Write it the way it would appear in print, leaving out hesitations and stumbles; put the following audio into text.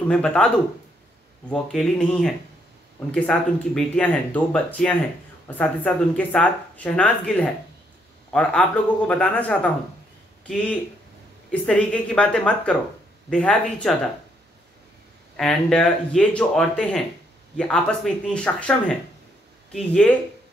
तुम्हें बता दूं, वो अकेली नहीं है, उनके साथ उनकी बेटियां हैं, दो बच्चियां हैं और साथ ही साथ उनके साथ शहनाज गिल है। और आप लोगों को बताना चाहता हूं कि इस तरीके की बातें मत करो, they have each other. And ये जो औरतें हैं ये आपस में इतनी सक्षम हैं कि ये।